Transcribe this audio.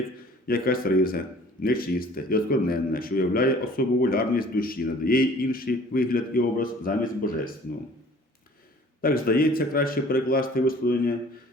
Якась риза, нечиста і оскверненна, що уявляє особу вульгарність душі, надає їй інший вигляд і образ замість божественного. Так, здається, краще перекласти висловлення.